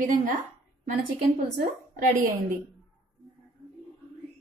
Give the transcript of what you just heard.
ఈ విధంగా మన చికెన్ పులుసు రెడీ అయింది.